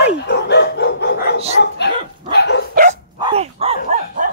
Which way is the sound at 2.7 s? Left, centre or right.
Right.